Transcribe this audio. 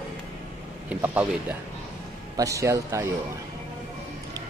Himpapawid. Pasyal tayo.